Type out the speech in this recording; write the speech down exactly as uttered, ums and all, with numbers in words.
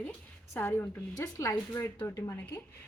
శారీ ఉంటుంది. Just light weight తోటి మనకి.